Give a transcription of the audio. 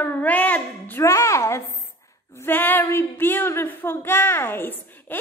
Red dress. Very beautiful, guys.